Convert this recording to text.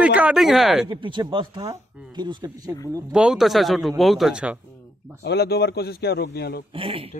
Recording है। के पीछे बस था, फिर उसके पीछे एक बुलेट। बहुत अच्छा छोटू, बहुत अच्छा। अगला दो बार कोशिश किया, रोक दिया लोग। ठीक।